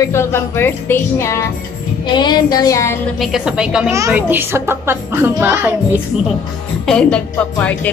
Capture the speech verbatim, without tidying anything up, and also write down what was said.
twelve ang birthday niya. And ayan, may kasabay kaming birthday sa tapat ng bahay mismo. And nagpa-party.